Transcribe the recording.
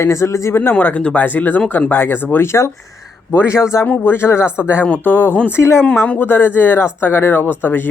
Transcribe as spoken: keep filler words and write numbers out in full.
চলে যাবেন না, মোরা কিন্তু বাই চলে যাবো, কারণ বাই গেছে বরিশাল। বরিশাল যামু, বরিশালের রাস্তা দেখা মতো শুনছিলাম মামগুদারে যে রাস্তাঘাটের অবস্থা বেশি।